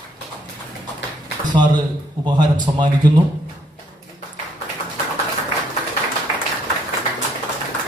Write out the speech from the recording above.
Sir ഉപഹാരം സമ്മാനിക്കുന്നു.